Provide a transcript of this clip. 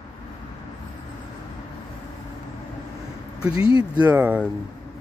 Pridan.